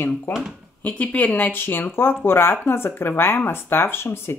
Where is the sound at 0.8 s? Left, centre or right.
Left.